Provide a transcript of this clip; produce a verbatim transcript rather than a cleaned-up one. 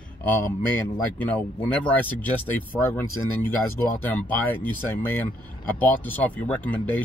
Um, man, like, you know, whenever I suggest a fragrance and then you guys go out there and buy it and you say, man, I bought this off your recommendation.